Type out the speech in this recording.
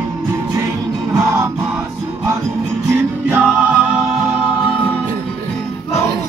Ching ha ma su an jim ya.